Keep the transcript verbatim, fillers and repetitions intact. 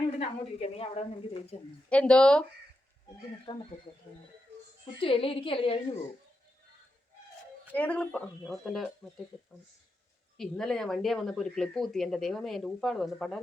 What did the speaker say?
ഇവിടുന്ന് അങ്ങോട്ടിരിക്കാം, നീ അവിടെ നിന്ന് എനിക്ക് തേച്ച് തന്നെ. എന്തോ? എനിക്ക് നിൽക്കാൻ പറ്റത്തില്ല അത്രയും നേരം. കുത്തി അല്ലേ ഇരിക്കുകയല്ലേ, കഴിഞ്ഞു പോകും. ഏത് ക്ലിപ്പാ? ഓർത്തന്റെ മറ്റേ ക്ലിപ്പാണ്. ഇന്നലെ ഞാൻ വണ്ടിയെ വന്നപ്പോൾ ഒരു ക്ലിപ്പ് കുത്തി. എന്റെ ദൈവമേ, എന്റെ ഊപ്പാട് വന്ന് പണ്ടാ.